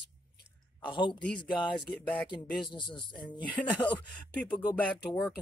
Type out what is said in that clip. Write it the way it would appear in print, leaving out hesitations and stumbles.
I hope these guys get back in business and you know, people go back to work.